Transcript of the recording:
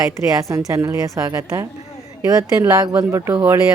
ಗಾಯತ್ರಿ ಹಾಸನ್ ಚಾನಲ್ಗೆ ಸ್ವಾಗತ. ಇವತ್ತಿನ ಲಾಗ್ ಬಂದ್ಬಿಟ್ಟು ಹೋಳಿ.